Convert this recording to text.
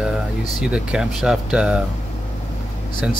You see the camshaft sensor.